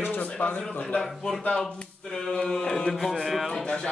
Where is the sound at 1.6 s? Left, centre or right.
Centre.